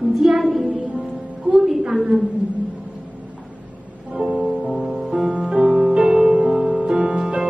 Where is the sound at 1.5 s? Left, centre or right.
Centre.